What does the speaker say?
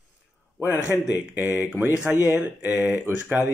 Bueno, gente, como dije ayer, Euskadi.